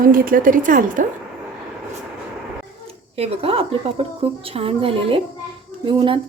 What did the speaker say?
घेतलं तरी चालतं. हे बघा, आपले पापड खूप छान झालेले. मी उन्हात.